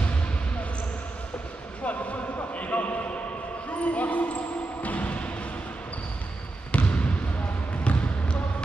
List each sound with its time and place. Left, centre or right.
0.0 s basketball bounce: left
1.9 s a sound: left
3.7 s basketball bounce: left
6.7 s trickle: left